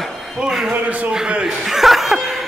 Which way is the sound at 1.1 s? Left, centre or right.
Centre.